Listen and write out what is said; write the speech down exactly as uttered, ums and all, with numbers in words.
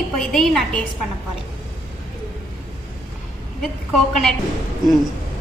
இப்போ இதையும் நான் டேஸ்ட் பண்ண போகிறேன் வித் கோகனட். ம்.